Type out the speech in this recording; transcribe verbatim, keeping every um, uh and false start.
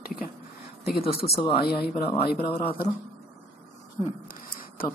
ठीक है। देखिए दोस्तों सब आई आई बराबर आई बराबर आता ना, तो।